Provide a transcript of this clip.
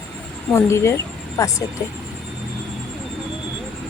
মন্দিরের পাশেতে।